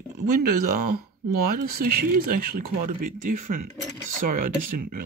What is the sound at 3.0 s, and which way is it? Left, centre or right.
Speech, right.